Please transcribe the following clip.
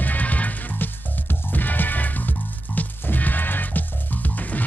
(no speech)